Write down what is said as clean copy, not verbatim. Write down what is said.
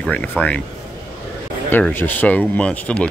Great in the frame. There is just so much to look.